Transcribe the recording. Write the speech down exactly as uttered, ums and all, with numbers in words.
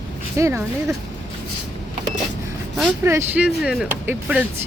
ఏ రాలేదు, ఫ్రెష్ చేసాను ఇప్పుడు వచ్చి.